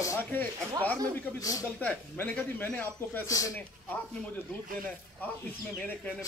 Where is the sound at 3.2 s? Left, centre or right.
Left.